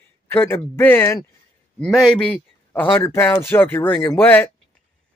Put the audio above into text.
Couldn't have been maybe 100 pounds soaking, wringing wet.